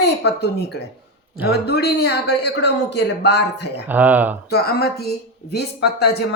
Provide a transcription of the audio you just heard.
પત્તું નીકળે. હવે દૂડીની આગળ એકડો મૂકીએ એટલે 12 થયા. તો આમાંથી 20 પત્તા જે.